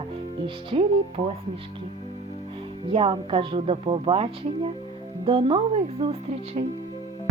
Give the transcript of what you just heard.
і щирі посмішки. Я вам кажу до побачення, до нових зустрічей!